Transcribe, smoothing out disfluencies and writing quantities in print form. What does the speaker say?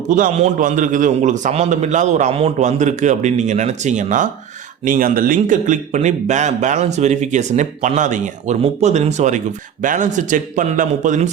புது அமௌண்ட் வந்திருக்குது, உங்களுக்கு சம்மந்தம் இல்லாத ஒரு அமௌண்ட் வந்திருக்கு அப்படின்னு நீங்கள் நினச்சிங்கன்னா, நீங்கள் அந்த லிங்கை கிளிக் பண்ணி பேலன்ஸ் வெரிஃபிகேஷனே பண்ணாதீங்க. ஒரு 30 நிமிஷம் வரைக்கும் பேலன்ஸை செக் பண்ணல, 30 நிமிஷம்.